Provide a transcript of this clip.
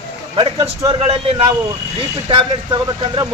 Medical ಸ್ಟೋರ್ಗಳಲ್ಲಿ ನಾವು BP tablets ತಗೋಬೇಕಂದ್ರೆ.